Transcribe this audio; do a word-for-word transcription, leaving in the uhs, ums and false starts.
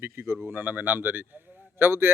বিক্রি করবে, ওনার নামে নামজারি যাবতীয়।